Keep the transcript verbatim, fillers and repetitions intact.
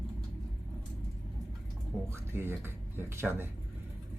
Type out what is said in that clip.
Ух ти, як, як тяне.